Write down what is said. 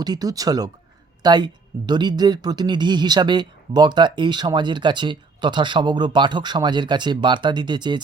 অতি তুচ্ছ লোক। তাই দরিদ্রের প্রতিনিধি হিসাবে বক্তা এই সমাজের কাছে তথা সমগ্র পাঠক সমাজের কাছে বার্তা দিতে চেয়েছে।